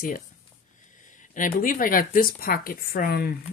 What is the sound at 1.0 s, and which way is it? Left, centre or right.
Speech, left.